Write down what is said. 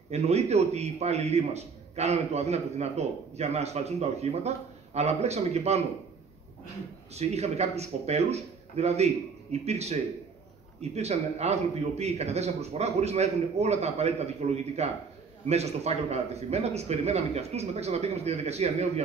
Εννοείται ότι οι υπάλληλοι μας κάνανε το αδύνατο δυνατό για να ασφαλιστούν τα οχήματα, αλλά μπλέξαμε και πάνω, είχαμε κάποιους κοπέλους, δηλαδή υπήρξαν άνθρωποι οι οποίοι καταθέσαν προσφορά χωρίς να έχουν όλα τα απαραίτητα δικαιολογητικά μέσα στο φάκελο κατατεθειμένα, τους περιμέναμε και αυτούς, μετά ξαναμπήκαμε στη διαδικασία νέου.